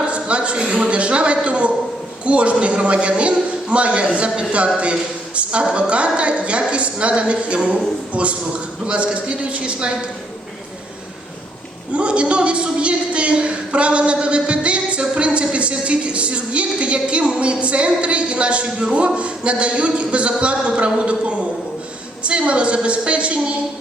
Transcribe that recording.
Сплачує його держава, і тому кожний громадянин має запитати з адвоката якість наданих йому послуг. Будь ласка, слідуючий слайд. Ну і нові суб'єкти права на БВПД – це, в принципі, це ті суб'єкти, яким ми, центри і наші бюро, надають безоплатну правову допомогу. Це малозабезпечені.